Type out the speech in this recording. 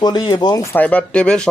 পলি এবং ফাইবার টেপের।